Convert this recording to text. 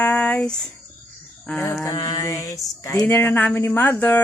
Guys. Hello guys. Dinner na namin ni Mother.